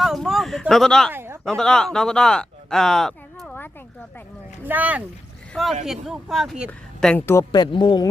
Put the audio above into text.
9 โมง น้องต้นอ้อ น้องต้นอ้อ น้องต้นอ้อ แต่พ่อบอกว่าแต่งตัว 8 โมง นั่น พ่อผิด ลูกพ่อผิด แต่งตัว 8 โมง.